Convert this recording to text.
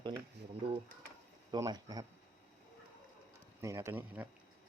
ตัวนี้เดี๋ยวผมดู ตัวใหม่นะครับ นี่นะตัวนี้เห็นไหม